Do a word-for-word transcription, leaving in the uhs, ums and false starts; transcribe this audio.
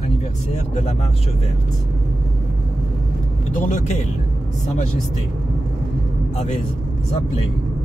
Anniversaire de la Marche verte, dans lequel Sa Majesté avait appelé.